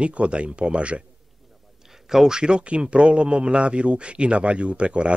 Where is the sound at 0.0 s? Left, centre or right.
Right.